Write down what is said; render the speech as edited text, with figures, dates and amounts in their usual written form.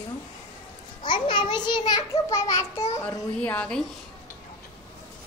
और मैं भी आपके ऊपर बात और रूही आ गई।